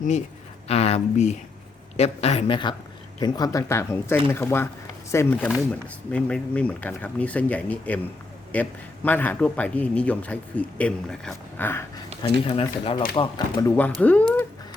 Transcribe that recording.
นี่ R B F เห็นไหมครับ เห็นความต่างๆของเส้นไหมครับว่าเส้นมันจะไม่เหมือนกันครับ นี่เส้นใหญ่นี่ M F มาตรฐานทั่วไปที่นิยมใช้คือ M นะครับ ทางนี้ทางนั้นเสร็จแล้วเราก็กลับมาดูว่าเฮ้ย